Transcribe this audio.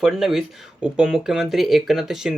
फडणवीस, उपमुख्यमंत्री एकनाथ शिंदे.